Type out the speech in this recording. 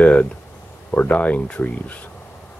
Dead or dying trees.